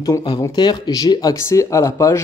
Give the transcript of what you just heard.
Bouton inventaire, j'ai accès à la page.